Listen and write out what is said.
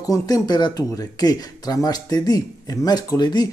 Con temperature che tra martedì e mercoledì